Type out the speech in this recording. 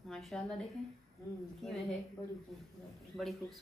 माशाअल्लाह देखें किवें है, बड़ी खूबसूरत। बड़ी खूबसूरत।